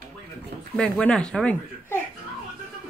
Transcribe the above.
Ven, buenaza, ven.